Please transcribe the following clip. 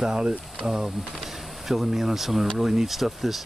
About it, filling me in on some of the really neat stuff. This